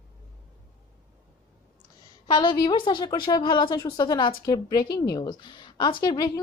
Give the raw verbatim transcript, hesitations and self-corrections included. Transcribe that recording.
Hello viewers, আশা করি সবাই ভালো আছেন, সুস্থ আছেন। আজকের ব্রেকিং নিউজ আজকের ব্রেকিং।